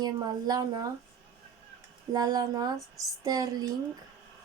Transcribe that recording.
Nie ma Lana. Lallana, Sterling.